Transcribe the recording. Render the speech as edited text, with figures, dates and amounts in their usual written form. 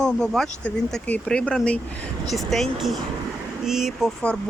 Бо бачите, він такий прибраний, чистенький і пофарбований.